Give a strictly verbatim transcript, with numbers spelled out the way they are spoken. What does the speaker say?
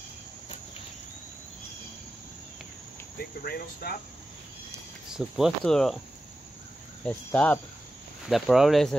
Think the rain will stop? Supposed to stop. The problem is.